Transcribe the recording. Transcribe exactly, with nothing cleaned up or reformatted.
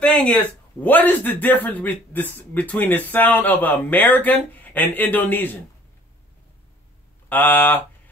Thing is, what is the difference be- this, between the sound of American and Indonesian? Uh,